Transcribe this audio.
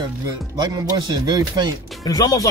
But like my boy said, very faint. It's almost